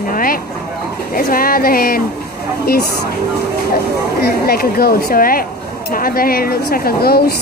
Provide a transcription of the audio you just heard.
Alright? That's my other hand is like a ghost, alright? My other hand looks like a ghost.